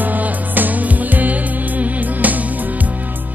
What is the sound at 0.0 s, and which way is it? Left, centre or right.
Music, right.